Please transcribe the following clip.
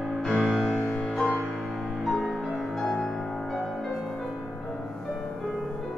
(no speech)